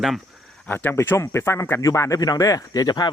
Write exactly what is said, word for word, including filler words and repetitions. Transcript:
นำเอาจังไปชมไปฟังน้ำกันอยู่บ้านเด้อพี่น้องเด้อเดี๋ยวจะพา